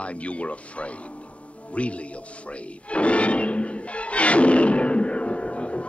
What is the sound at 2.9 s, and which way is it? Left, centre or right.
Music, left.